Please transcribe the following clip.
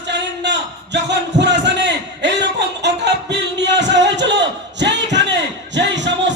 জানেন না, যখন খুরাসানে এইরকম ওয়াকফ বিল নিয়ে আসা হয়েছিল, সেইখানে সেই সমস্ত।